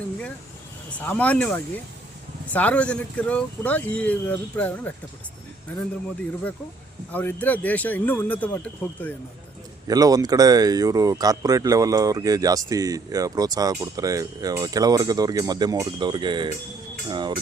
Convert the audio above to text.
ನಿಮಗೆ ಸಾಮಾನ್ಯವಾಗಿ ಸಾರ್ವಜನಿಕರು ಕೂಡ ಈ ಅಭಿಪ್ರಾಯವನ್ನು ವ್ಯಕ್ತಪಡಿಸ್ತಾರೆ. ನರೇಂದ್ರ ಮೋದಿ ಇರಬೇಕು, ಅವರಿದ್ದರೆ ದೇಶ ಇನ್ನೂ ಉನ್ನತ ಮಟ್ಟಕ್ಕೆ ಹೋಗ್ತದೆ ಅನ್ನೋಂಥದ್ದು. ಎಲ್ಲೋ ಒಂದು ಕಡೆ ಇವರು ಕಾರ್ಪೊರೇಟ್ ಲೆವೆಲ್ ಅವ್ರಿಗೆ ಜಾಸ್ತಿ ಪ್ರೋತ್ಸಾಹ ಕೊಡ್ತಾರೆ, ಕೆಳವರ್ಗದವ್ರಿಗೆ, ಮಧ್ಯಮ ವರ್ಗದವ್ರಿಗೆ ಅವರು.